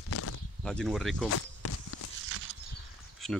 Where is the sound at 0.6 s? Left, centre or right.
Centre.